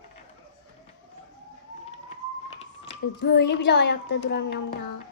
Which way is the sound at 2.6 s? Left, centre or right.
Left.